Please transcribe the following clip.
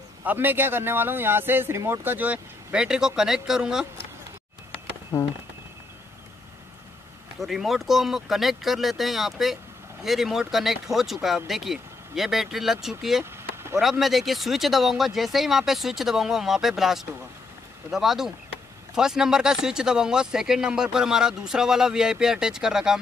अब मैं क्या करने वाला हूँ, यहाँ से इस रिमोट का जो है बैटरी को कनेक्ट करूँगा। तो रिमोट को हम कनेक्ट कर लेते हैं। यहाँ पे ये रिमोट कनेक्ट हो चुका है। अब देखिए ये बैटरी लग चुकी है। और अब मैं देखिए स्विच दबाऊंगा, जैसे ही वहाँ पे स्विच दबाऊंगा वहाँ पे ब्लास्ट होगा। तो दबा दूँ, फर्स्ट नंबर का स्विच दबाऊंगा, सेकंड नंबर पर हमारा दूसरा वाला VIP attach कर रखा।